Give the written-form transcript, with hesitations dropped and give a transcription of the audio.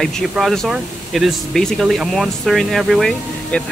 5G processor. It is basically a monster in every way. It